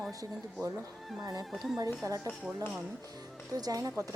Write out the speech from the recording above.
অবশ্যই কিন্তু বলো। মানে প্রথমবার এই কালারটা পরলাম আমি, তো জানি না কতটা।